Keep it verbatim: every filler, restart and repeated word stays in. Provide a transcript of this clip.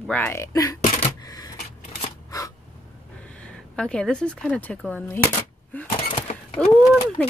Right. Okay, this is kind of tickling me. Ooh, they